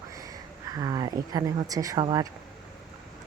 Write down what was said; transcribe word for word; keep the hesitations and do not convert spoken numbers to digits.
আর এখানে হচ্ছে সবার।